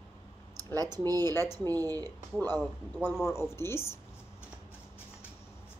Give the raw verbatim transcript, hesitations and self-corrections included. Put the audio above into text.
Let me let me pull out one more of these.